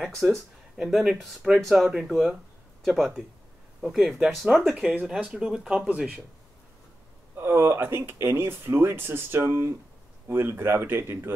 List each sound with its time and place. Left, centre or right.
0.0 s speech: centre
5.9 s speech: right
7.3 s speech: right